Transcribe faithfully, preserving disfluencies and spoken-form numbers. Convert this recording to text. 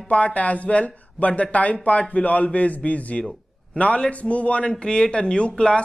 Part as well, but the time part will always be zero. Now let's move on and create a new class.